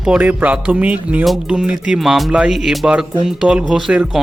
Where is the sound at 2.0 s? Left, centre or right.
Centre.